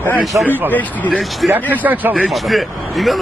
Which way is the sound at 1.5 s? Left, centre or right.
Right.